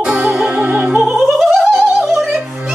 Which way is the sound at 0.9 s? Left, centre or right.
Centre.